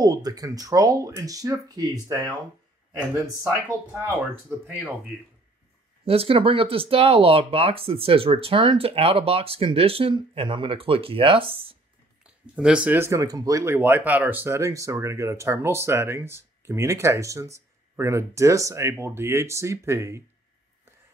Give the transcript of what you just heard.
Hold the Control and Shift keys down and then cycle power to the panel view. That's going to bring up this dialog box that says return to out-of-box condition, and I'm going to click yes. And this is going to completely wipe out our settings. So we're going to go to terminal settings, communications. We're going to disable DHCP.